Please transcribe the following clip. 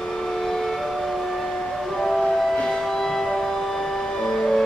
(no speech)